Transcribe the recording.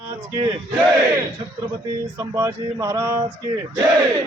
की जय. छत्रपती संभाजी महाराज की जय.